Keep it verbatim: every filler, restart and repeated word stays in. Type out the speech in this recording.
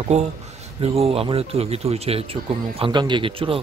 그리고 아무래도 여기도 이제 조금 관광객이 줄어.